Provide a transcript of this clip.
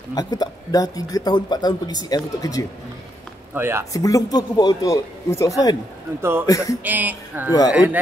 Aku tak dah 3 tahun, 4 tahun pergi CF untuk kerja. Oh ya. Sebelum tu aku buat untuk fun. Untuk eh. Wah, and